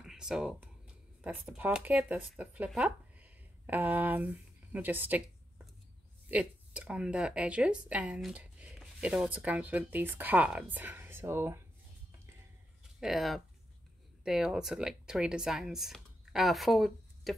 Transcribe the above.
So that's the pocket, that's the flip up. You just stick it on the edges, and it also comes with these cards. So they also like three designs, four.